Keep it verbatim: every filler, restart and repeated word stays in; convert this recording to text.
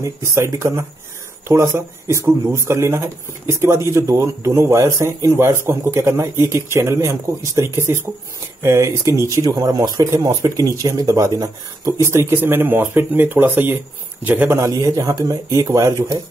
इस साइड भी करना है, थोड़ा सा स्क्रू लूज कर लेना है। इसके बाद ये जो दो, दोनों वायर्स हैं, इन वायर्स को हमको क्या करना है, एक एक चैनल में हमको इस तरीके से इसको इसके नीचे जो हमारा मॉस्फेट है, मॉस्फेट के नीचे हमें दबा देना है। तो इस तरीके से मैंने मॉस्फेट में थोड़ा सा ये जगह बना ली है जहां पे मैं एक वायर जो है।